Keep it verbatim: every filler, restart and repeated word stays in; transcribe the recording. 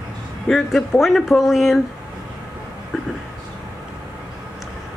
You're a good boy, Napoleon.